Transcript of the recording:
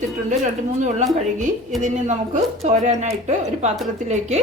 ഇട്ടിട്ടുണ്ട്. 2-3 വെള്ളം കഴുകി ഇതിനെ നമുക്ക് തോരാനായിട്ട് ഒരു പാത്രത്തിലേക്ക്.